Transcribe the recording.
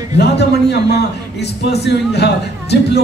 Radhamani Amma is pursuing her diploma.